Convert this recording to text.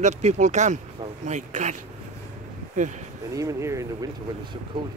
That people come. No. My God. And even here in the winter when it's so cold.